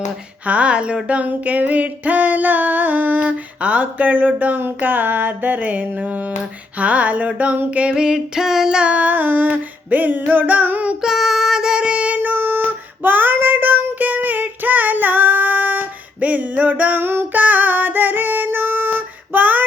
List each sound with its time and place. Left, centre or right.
0.4 s a sound: right
11.0 s child singing: centre; by 12.3 s right
12.3 s child singing: right
17.4 s female singing: right